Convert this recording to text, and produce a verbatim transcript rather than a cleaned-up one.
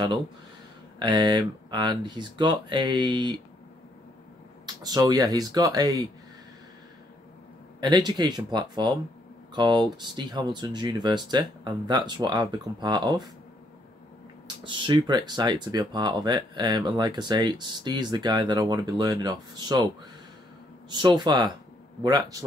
Channel, um, and he's got a so yeah he's got a an education platform called Steve Hamilton's University, and that's what I've become part of. Super excited to be a part of it, um, and like I say, Steve's the guy that I want to be learning off. So, so far, we're actually